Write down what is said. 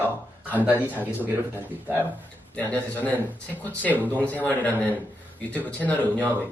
간단히 자기소개를 부탁드릴까요? 네, 안녕하세요. 저는 최코치의 운동생활이라는 유튜브 채널을 운영하고